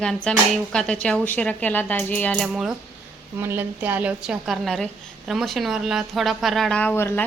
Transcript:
मी का तर चहा उशिरा केला दाजी आल्यामुळं, म्हणलं ते आल्यावर चहा करणार आहे. तर मशीनवरला थोडाफार राडा आवरलाय.